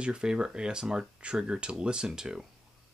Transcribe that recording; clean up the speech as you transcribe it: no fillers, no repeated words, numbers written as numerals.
Your favorite ASMR trigger to listen to?